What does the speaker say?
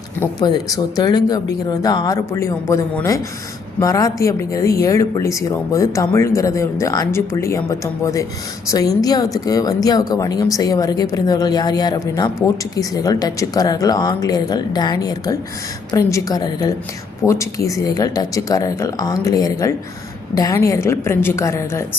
30. So Telugu அப்படிங்கிறது வந்து 6.93, மராத்தி அப்படிங்கிறது 7.09, தமிழ்ங்கிறது வந்து 5.89. ஸோ இந்தியாவுக்கு வணிகம் செய்ய வருகை புரிந்தவர்கள் யார் யார் அப்படின்னா போர்ச்சுகீசியர்கள், டச்சுக்காரர்கள், ஆங்கிலேயர்கள், டேனியர்கள், பிரெஞ்சுக்காரர்கள். போர்ச்சுகீசியர்கள், டச்சுக்காரர்கள், ஆங்கிலேயர்கள், டேனியர்கள், பிரெஞ்சுக்காரர்கள்.